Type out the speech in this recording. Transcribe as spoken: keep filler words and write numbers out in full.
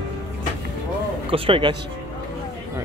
Go straight, guys.